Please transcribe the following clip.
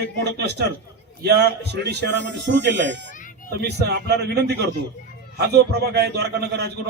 एक मोठं क्लस्टर या शिर्डी शहरामध्ये सुरू केलं आहे. तर मी आपल्याला विनंती करतो, हा जो प्रभाग आहे द्वारकानगर, राजगुरू.